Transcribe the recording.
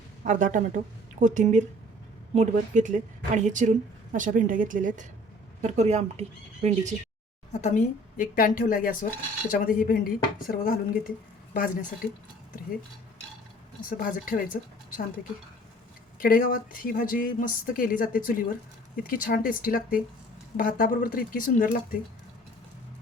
अर्धा टोमॅटो, कोथिंबीर मूठभर घेतले आणि हे चिरून अशा भेंड्या घेतलेल्या आहेत. तर करूया आमटी भेंडीची. आता मी एक पॅन ठेवला आहे गॅसवर, त्याच्यामध्ये ही भेंडी सर्व घालून घेते भाजण्यासाठी. तर हे असं भाजत ठेवायचं छानपैकी. खेडेगावात ही भाजी मस्त केली जाते चुलीवर, इतकी छान टेस्टी लागते. भाताबरोबर तर इतकी सुंदर लागते.